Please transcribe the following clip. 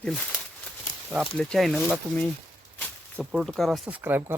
तर आपल्या चॅनलला तुम्ही सपोर्ट करा, सबस्क्राईब करा.